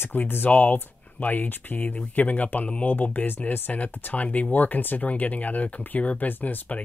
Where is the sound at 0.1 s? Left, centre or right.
Left.